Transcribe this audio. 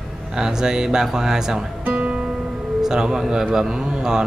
Dây 3 khoang 2 xong này. Sau đó mọi người bấm ngón.